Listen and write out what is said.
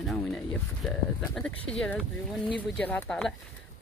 وين هي زعما داكشي ديالها زوين، ال niveau ديالها طالع.